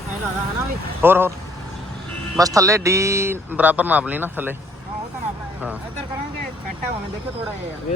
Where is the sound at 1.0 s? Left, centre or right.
Centre.